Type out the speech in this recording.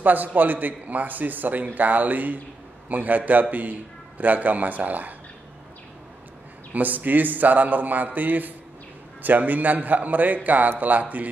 Partisipasi politik masih seringkali menghadapi beragam masalah. Meski secara normatif jaminan hak mereka telah